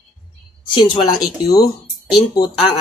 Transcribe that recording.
Since walang EQ input ang